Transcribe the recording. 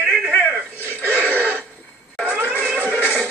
Get in here!